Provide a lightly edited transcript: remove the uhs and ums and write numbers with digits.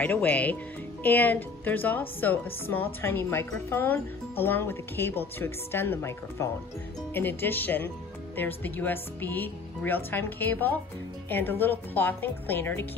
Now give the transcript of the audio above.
Right away. And there's also a small tiny microphone along with a cable to extend the microphone. In addition, there's the USB real-time cable and a little cloth and cleaner to keep